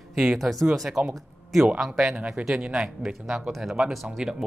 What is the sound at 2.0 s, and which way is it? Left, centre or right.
A man's voice, centre.